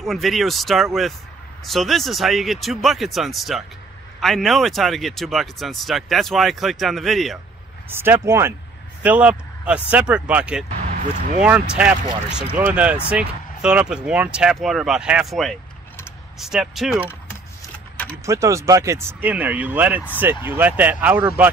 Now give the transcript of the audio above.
When videos start with, so this is how you get two buckets unstuck. I know it's how to get two buckets unstuck. That's why I clicked on the video. Step one, fill up a separate bucket with warm tap water. So go in the sink, fill it up with warm tap water about halfway. Step two, you put those buckets in there. You let it sit. You let that outer bucket